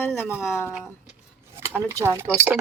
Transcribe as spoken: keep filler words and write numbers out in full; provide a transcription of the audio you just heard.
Na mga ano dyan, customer.